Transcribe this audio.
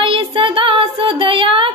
सदा सो दया।